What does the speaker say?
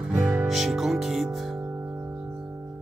Și conchid.